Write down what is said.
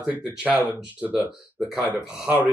I think the challenge to the kind of hurried